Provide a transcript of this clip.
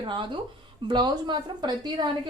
రాదు. బ్లౌజ్ మాత్రం ప్రతి దానికి.